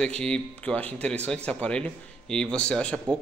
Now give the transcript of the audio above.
Aqui que eu acho interessante esse aparelho e você acha pouco.